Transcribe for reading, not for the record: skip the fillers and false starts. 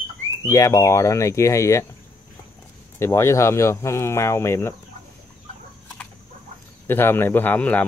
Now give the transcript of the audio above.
Da bò rồi này kia hay gì á thì bỏ trái thơm vô, nó mau mềm lắm. Cái thơm này bữa hổm làm.